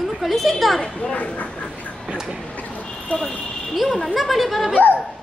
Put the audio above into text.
ಕಳಿಸಿದ್ದಾರೆ. ತಗೊಳ್ಳಿ, ನೀವು ನನ್ನ ಬಳಿ ಬರಬೇಕು.